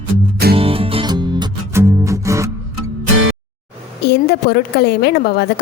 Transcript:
எந்த பொருட்களையுமே நம்ம வதக்க